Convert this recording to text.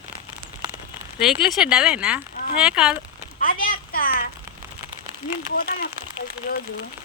రేకుల షెడ్ అదేనా? ఏ కాదు. అదే అక్క, మేము పోతాం అక్క ప్రతిరోజు.